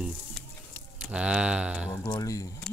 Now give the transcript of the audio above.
Nah. Gondoli.